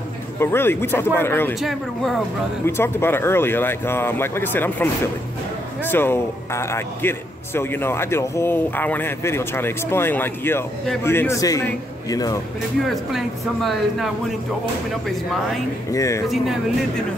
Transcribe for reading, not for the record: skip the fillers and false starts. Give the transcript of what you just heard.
But really, we talked about it earlier. The champ of the world, brother. We talked about it earlier. Like I said, I'm from Philly. So I get it. So, you know, I did a whole hour and a half video trying to explain, like, yo, he didn't say, you know. But if you explain to somebody that's not willing to open up his mind, yeah, because he never lived in a